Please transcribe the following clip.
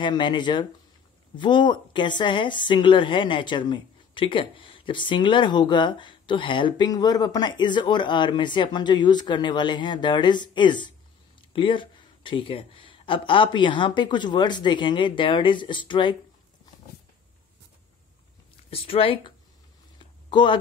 है मैनेजर, वो कैसा है? सिंगुलर है नेचर में, ठीक है। जब सिंगुलर होगा तो हेल्पिंग वर्ब अपना इज और आर में से अपन जो यूज करने वाले हैं that is is. Clear? ठीक है। अब आप यहां पे कुछ वर्ड्स देखेंगे, that is strike. Strike को।